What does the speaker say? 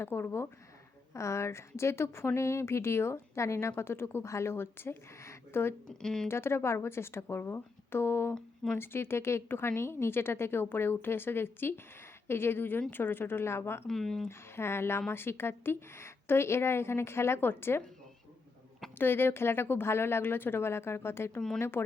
করব। আর যেহেতু ফোনে ভিডিও, জানি না কতটুকু ভালো হচ্ছে, তো যতটা পারবো চেষ্টা করব। তো মনস্ট্রি থেকে একটুখানি নিচেটা থেকে ওপরে উঠে এসে দেখছি এই যে দুজন ছোট ছোট লামা শিক্ষার্থী, তো এরা এখানে খেলা করছে। তো এদের খেলাটা খুব ভালো লাগলো, ছোটোবেলাকার কথা একটু মনে পড়ে।